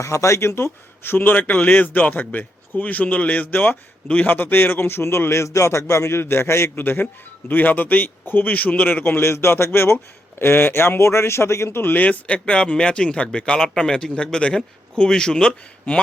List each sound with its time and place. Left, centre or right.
0.0 s a man's voice: left
5.3 s a man's voice: left
6.8 s speech: left
9.2 s a man's voice: left
11.8 s speech: left; by 15.5 s centre